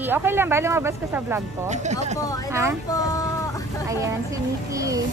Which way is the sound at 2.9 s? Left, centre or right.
Centre.